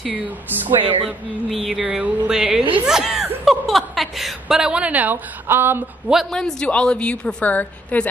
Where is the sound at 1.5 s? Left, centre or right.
Centre.